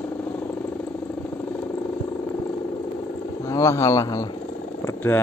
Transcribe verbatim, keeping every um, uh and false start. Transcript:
Alah alah alah. Perda.